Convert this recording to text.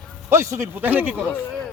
ওই সুধীর পুত, এনে কি করস?